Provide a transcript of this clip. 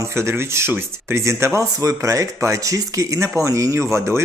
Федорович Шусть презентовал свой проект по очистке и наполнению водой